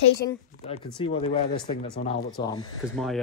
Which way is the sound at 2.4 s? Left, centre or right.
Centre.